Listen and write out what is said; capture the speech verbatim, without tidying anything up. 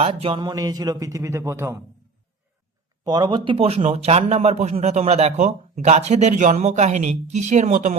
গাছ জন্ম নিয়েছিল পৃথিবীতে প্রথম। পরবর্তী প্রশ্ন, চার নাম্বার প্রশ্নটা তোমরা দেখো, গাছেদের জন্মকাহিনী কিসের মতো?